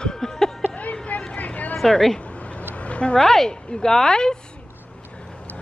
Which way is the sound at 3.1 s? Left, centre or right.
Centre.